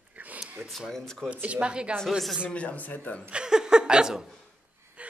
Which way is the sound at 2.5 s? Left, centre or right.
Left.